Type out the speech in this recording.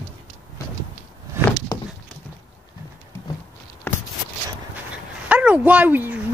I don't know why we